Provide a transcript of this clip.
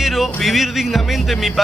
Quiero vivir dignamente en mi país.